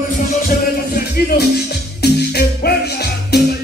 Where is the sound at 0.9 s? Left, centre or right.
Left.